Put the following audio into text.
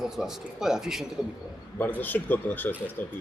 Wrocławskiej, w parafii Świętego Mikołaja. Bardzo szybko ten chrzest nastąpił.